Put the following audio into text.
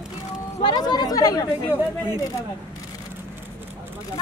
Swara Swara Swara.